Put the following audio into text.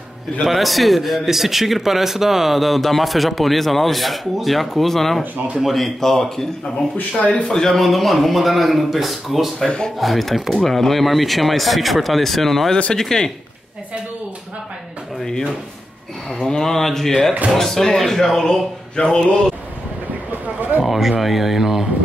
Parece. Esse tigre parece da máfia japonesa lá, os Yakuza, né? Não tem oriental aqui. Ah, vamos puxar ele, já mandou, mano, vamos mandar no pescoço, tá empolgado. Ele tá empolgado, hein? Marmitinha mais fit fortalecendo nós. Essa é de quem? Essa é do rapaz aí. Aí, ó. Ah, vamos lá na dieta. Começando hoje. Já rolou, já rolou. Ó, o Jair aí no.